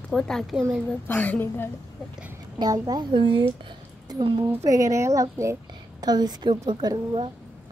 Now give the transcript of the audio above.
वो ताकि मैं इसमें पानी डाल पाए हुए तो मुंह पे करेगा अपने, तब इसके ऊपर करूँगा।